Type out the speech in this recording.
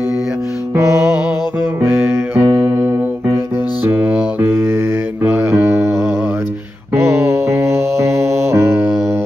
All the way home with a song in my heart. All.